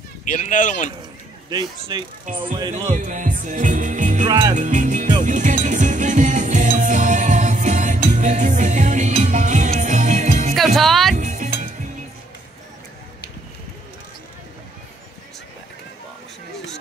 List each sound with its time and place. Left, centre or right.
0.2 s speech: left
1.5 s speech: centre
2.2 s speech: right
2.9 s music: right
4.3 s music: centre
4.6 s speech: right
5.2 s music: right
10.5 s music: centre
11.1 s music: right